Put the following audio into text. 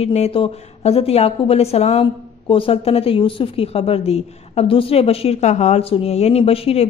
ने तो हज़रत याकूब अलैहिस्सलाम को सल्तनत यूसुफ की खबर दी। अब दूसरे बशीर का हाल सुनिए, यानी बशीर।